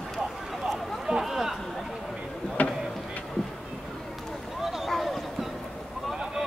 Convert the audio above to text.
고수 같은데.